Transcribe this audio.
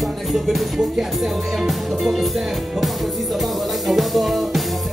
Next to finish what cats where every motherfucker stand. Hypocrisy survivor like no other.